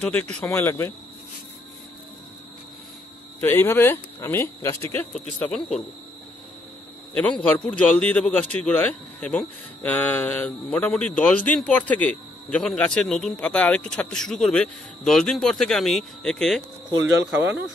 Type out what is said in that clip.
হতে একটু সময় লাগবে। তো এইভাবে আমি গাছটিকে প্রতিস্থাপন করব এবং ভরপুর জল দিয়ে দেবো গাছটির গোড়ায়। এবং মোটামুটি 10 দিন পর থেকে যখন গাছের নতুন পাতা আরেকটু ছাড়তে শুরু করবে, 10 দিন পর থেকে আমি একে খোল জল খাওয়ানো।